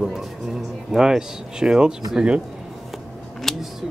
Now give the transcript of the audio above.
Nice. Shields, pretty good. These two.